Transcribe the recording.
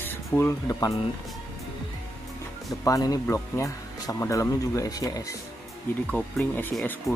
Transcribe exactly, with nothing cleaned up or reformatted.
Full depan depan ini bloknya sama dalamnya juga S Y S. Jadi kopling S Y S full.